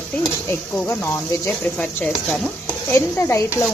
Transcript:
ఎక్కువగా non వెజ్జే prefer చేస్తాను. ఎంత డైట్లో.